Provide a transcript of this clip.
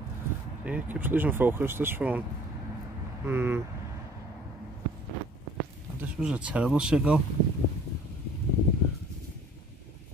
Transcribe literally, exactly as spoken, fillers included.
See, it keeps losing focus, this phone. Hmm. This was a terrible signal.